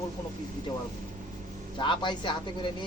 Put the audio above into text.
কোনো পিস দিতে পারবো না। যা পাইছে হাতে করে নিয়ে।